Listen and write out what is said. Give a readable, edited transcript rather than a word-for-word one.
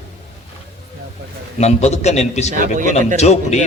ನನ್ನ ಬದುಕ ನೆನಪಿಸ್ಕೊಳ್ಬೇಕು, ನನ್ನ ಜೋಪಡಿ.